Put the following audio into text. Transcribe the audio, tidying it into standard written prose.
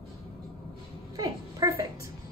Okay, perfect.